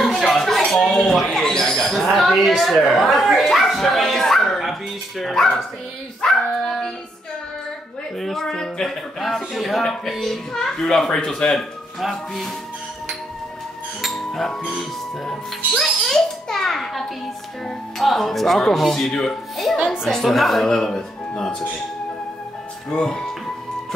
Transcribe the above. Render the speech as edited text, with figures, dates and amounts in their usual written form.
Shots. Oh, yeah, I got it. Happy Easter. Happy Easter. Happy Easter. Happy Easter. Happy Easter. Wait for it. Wait for Happy, happy. Do it off Rachel's head. Happy. Happy Easter. What is that? Happy Easter. Oh. It's alcohol. See you do it. I still have a little bit. No, it's okay. Oh.